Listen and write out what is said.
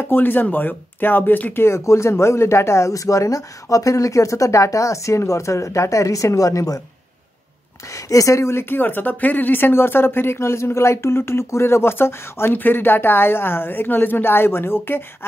Collision भयो त्यहाँ, obviously के कोलिजन भयो, उसले डाटा उस गरेन। अब फेरि उसले के गर्छ त? डाटा सेन्ड गर्छ, डाटा रिसेन्ड गर्ने भयो। यसरी उसले के गर्छ त? फेरि रिसेन्ड गर्छ र फेरि एक्नोलेजमेन्टको लागि टुल्लु टुल्लु कुरेर बस्छ। अनि फेरि डाटा आयो, एक्नोलेजमेन्ट आयो भने ओके।